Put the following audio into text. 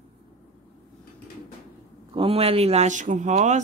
Como é lilás com rosa.